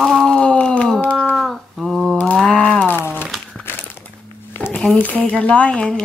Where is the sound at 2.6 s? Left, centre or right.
Left.